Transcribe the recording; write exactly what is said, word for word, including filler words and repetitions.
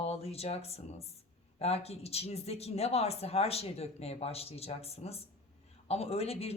Ağlayacaksınız. Belki içinizdeki ne varsa her şeyi dökmeye başlayacaksınız. Ama öyle bir